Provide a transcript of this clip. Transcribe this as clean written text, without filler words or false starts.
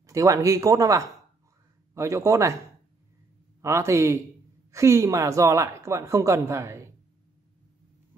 Thì các bạn ghi code nó vào ở chỗ code này. Đó, thì khi mà dò lại các bạn không cần phải.